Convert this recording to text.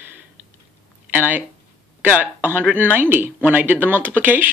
And I got 190 when I did the multiplication.